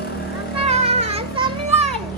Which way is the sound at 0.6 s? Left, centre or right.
Centre.